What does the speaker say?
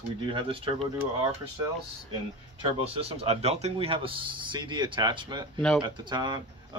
We do have this TurboDuo R for sales in Turbo Systems. I don't think we have a CD attachment at the time.